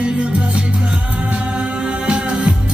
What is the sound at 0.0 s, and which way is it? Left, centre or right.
Music, right.